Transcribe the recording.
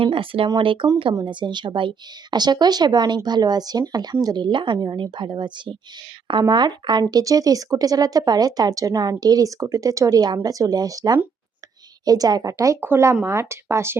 আসসালামু আলাইকুম, কেমন আছেন সবাই? আশা করি সবাই অনেক ভালো আছেন। আলহামদুলিল্লাহ, আমি অনেক ভালো আছি। আমার আন্টি যেহেতু স্কুটি চালাতে পারে, তার জন্য আন্টির স্কুটিতে চড়িয়ে আমরা চলে আসলাম এই জায়গাটায়। খোলা মাঠ, পাশে।